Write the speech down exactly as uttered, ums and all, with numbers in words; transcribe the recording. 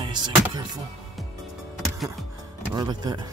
Nice and careful. Or like that.